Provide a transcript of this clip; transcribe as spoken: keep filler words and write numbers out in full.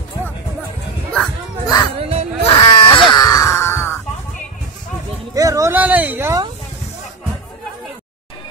ए रोला नहीं क्या?